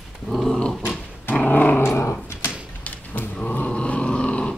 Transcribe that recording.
(no speech)